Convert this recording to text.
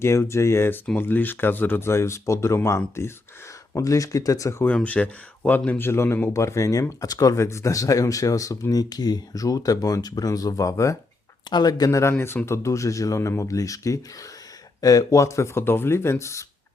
Giełdzie jest modliszka z rodzaju Sphodromantis. Modliszki te cechują się ładnym zielonym ubarwieniem, aczkolwiek zdarzają się osobniki żółte bądź brązowawe, ale generalnie są to duże zielone modliszki. Łatwe w hodowli, więc